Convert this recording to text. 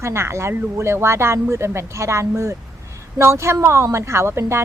ขณะแล้วรู้เลยว่าด้านมืดมันเป็นแค่ด้านมืด น้องแค่มองมันค่ะว่าเป็นด้าน